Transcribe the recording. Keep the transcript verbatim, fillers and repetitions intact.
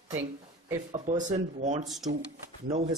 Thing, if a person wants to know his